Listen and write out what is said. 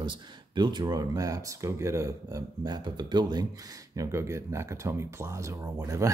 Build your own maps. Go get a map of a building. You know, go get Nakatomi Plaza or whatever.